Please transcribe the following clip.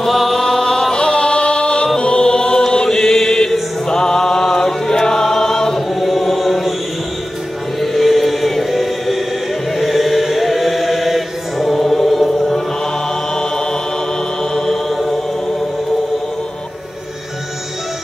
Muni.